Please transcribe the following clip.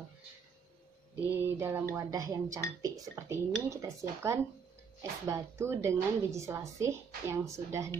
Di dalam wadah yang cantik seperti ini kita siapkan es batu dengan biji selasih yang sudah